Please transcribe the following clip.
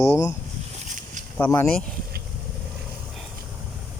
ง ประมาณนี้